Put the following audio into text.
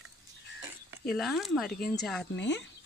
ఇలా మరిగిన చారుని.